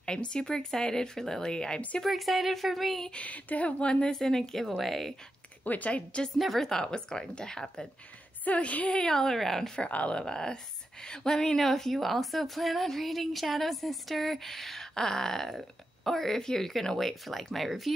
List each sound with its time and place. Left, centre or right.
0.0 s speech: left
2.0 s speech: centre
3.2 s a woman's voice: left
3.8 s speech: left
4.1 s a woman's voice: centre
5.6 s a woman's voice: left
6.3 s speech: centre
6.6 s speech: centre
8.5 s a woman's voice: left
9.1 s a woman's voice: centre
9.8 s a woman's voice: left
10.1 s a woman's voice: centre